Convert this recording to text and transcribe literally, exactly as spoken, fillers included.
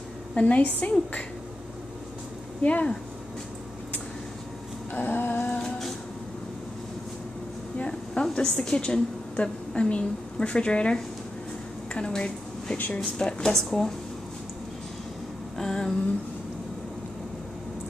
A nice sink. Yeah. Uh, yeah. Oh, this is the kitchen. The, I mean, refrigerator. Kind of weird pictures, but that's cool. Um,